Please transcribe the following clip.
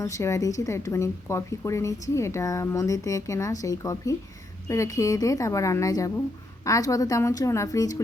সেবা দিয়েছি, তাই একটুখানি কফি করে নিচ্ছি। এটা মন্দির থেকে কেনা সেই কফি। তো এটা খেয়ে দিয়ে তারপর রান্নায় যাব। আজ কত তেমন ছিল না, ফ্রিজ।